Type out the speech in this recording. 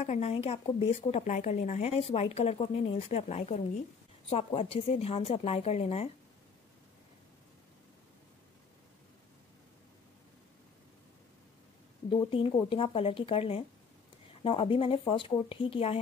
क्या करना है कि आपको base coat apply कर लेना है। मैं इस वाइट कलर को अपने नेल्स पे अप्लाई करूंगी। सो आपको अच्छे से ध्यान से अप्लाई कर लेना है। 2-3 कोटिंग आप कलर की कर लें। ना अभी मैंने फर्स्ट कोट ही किया है।